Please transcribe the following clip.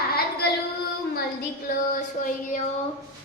હાથ ગલું મલ દીકલો સોઈ ગયો.